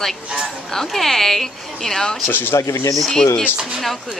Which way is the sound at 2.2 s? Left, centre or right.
Left.